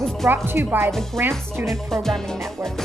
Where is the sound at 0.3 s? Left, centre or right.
Right.